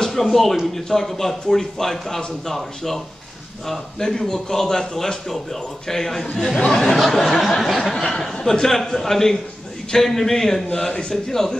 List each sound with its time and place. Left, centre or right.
0.0 s a man's voice: centre
2.4 s a sound: centre
3.6 s a man's voice: centre
6.3 s a sound: centre
7.9 s a man's voice: centre
10.7 s a man's voice: left